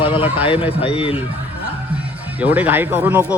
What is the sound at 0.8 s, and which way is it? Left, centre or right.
Speech, centre.